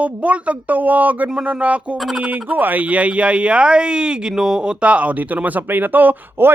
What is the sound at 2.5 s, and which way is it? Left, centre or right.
Speech, right.